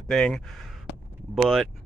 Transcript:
Thing, but